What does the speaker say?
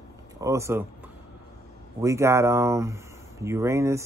Also, we got Uranus.